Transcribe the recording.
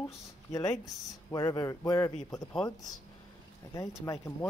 Your legs, wherever you put the pods, okay, to make them work.